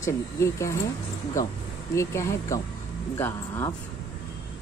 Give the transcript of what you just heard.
चलिए, ये क्या है? गौ। ये क्या है? गौ। गाफ।